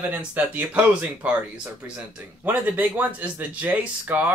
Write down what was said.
Evidence that the opposing parties are presenting. One of the big ones is the JSCAR.